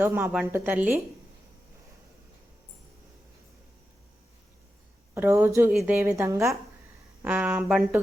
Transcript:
మా బంటు తల్లి. రోజు ఇదే విధంగా బంటు.